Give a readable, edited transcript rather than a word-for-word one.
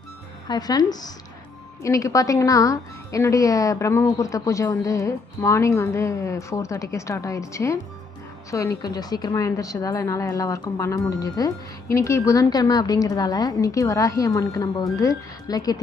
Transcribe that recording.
Hi friends, இன்றைக்கி பார்த்தீங்கன்னா என்னுடைய பிரம்ம முகூர்த்த பூஜை வந்து மார்னிங் வந்து 4:30க்கே ஸ்டார்ட் ஆயிடுச்சு. ஸோ இன்றைக்கி கொஞ்சம் சீக்கிரமாக எழுந்திரிச்சதால் என்னால் எல்லா ஒர்க்கும் பண்ண முடிஞ்சுது. இன்றைக்கி புதன்கிழமை அப்படிங்கிறதால இன்றைக்கி வராகி அம்மனுக்கு நம்ம வந்து விளக்கேற்றி.